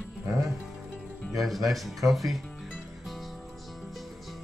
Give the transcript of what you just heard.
Huh? You guys nice and comfy?